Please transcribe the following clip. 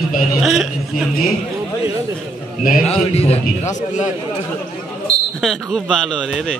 By the CMD 19-14. খুব ভালো রে।